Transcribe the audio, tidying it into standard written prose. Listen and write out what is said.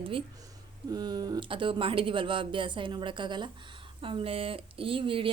ಇದ್ವಿ. ಅದು ಮಾಡಿದ್ದೀವಲ್ವ ಅಭ್ಯಾಸ, ಏನೂ ಮಾಡೋಕ್ಕಾಗಲ್ಲ. ಆಮೇಲೆ ಈ ವಿಡಿಯೋ.